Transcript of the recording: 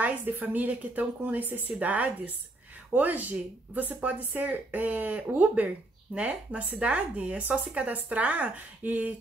De família que estão com necessidades. Hoje, você pode ser Uber, né? Na cidade, é só se cadastrar e